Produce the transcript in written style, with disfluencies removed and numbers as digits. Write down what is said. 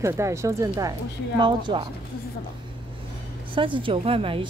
可袋、修正带、猫爪，这是什么？ 39块买一。